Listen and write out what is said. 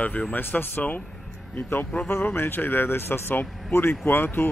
Haver uma estação, então provavelmente a ideia da estação, por enquanto,